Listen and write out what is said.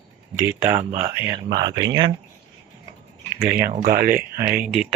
Di tama. Ayan, mga ganyan. Ganyan ugali ay hindi.